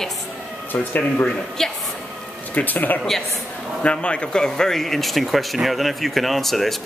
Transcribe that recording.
Yes. So it's getting greener? Yes. It's good to know. Yes. Now, Mike, I've got a very interesting question here. I don't know if you can answer this.